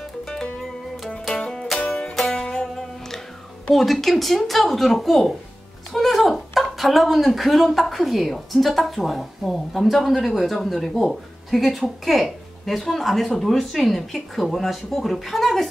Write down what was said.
느낌 진짜 부드럽고 손에서 딱 달라붙는 그런 딱 크기예요. 진짜 딱 좋아요. 남자분들이고 여자분들이고 되게 좋게 내 손 안에서 놀 수 있는 피크 원하시고, 그리고 편하게.